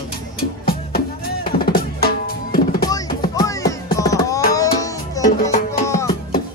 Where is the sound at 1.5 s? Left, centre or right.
Left.